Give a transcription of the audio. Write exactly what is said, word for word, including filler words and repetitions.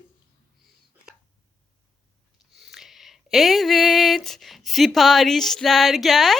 Evet, siparişler gel.